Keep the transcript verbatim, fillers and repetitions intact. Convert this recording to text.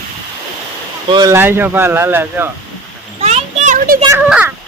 ફૂલ આશો પાલ હાલે જો. ઉડી જાવ.